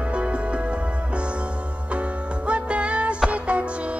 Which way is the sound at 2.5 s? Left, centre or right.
Right.